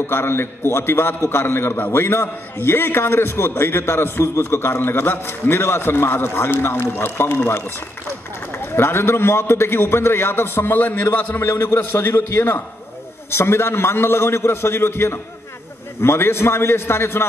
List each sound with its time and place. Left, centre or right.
0.0 s a man's voice: left
8.7 s a man's voice: left